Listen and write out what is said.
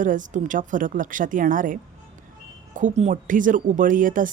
तुमच्या फरक लक्षात येणार आहे. खूप मोठी जर उबळ येत असेल.